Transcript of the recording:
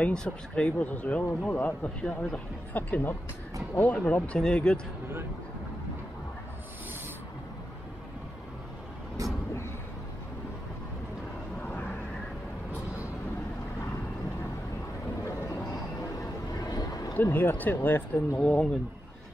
Subscribers as well, I know that, they're shit, they're fucking up. A lot of them are up to no good. Down here, take left in along and